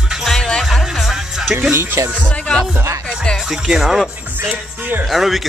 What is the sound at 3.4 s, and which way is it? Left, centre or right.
Speech, centre.